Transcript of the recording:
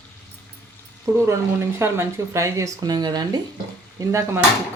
ఇప్పుడు 2-3 నిమిషాలు మంచిగా ఫ్రై చేసుకున్నాం కదండి. ఇందాక మనం.